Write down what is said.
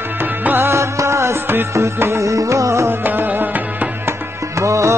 من مست تو دیوانه.